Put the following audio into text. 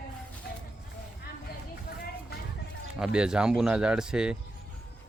આ બે જાંબુના ઝાડ છે.